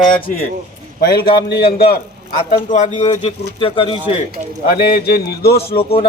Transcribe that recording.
રહ્યા છીએ. પહેલગામની અંદર આતંકવાદીઓએ જે કૃત્ય કર્યું છે અને જે નિર્દોષ લોકોના